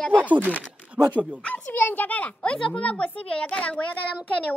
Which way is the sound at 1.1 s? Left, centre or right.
Right.